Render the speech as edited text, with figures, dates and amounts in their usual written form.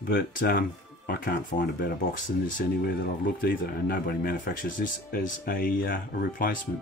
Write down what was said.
But I can't find a better box than this anywhere that I've looked either, and nobody manufactures this as a replacement.